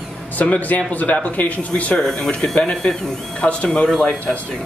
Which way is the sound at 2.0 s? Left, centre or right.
Centre.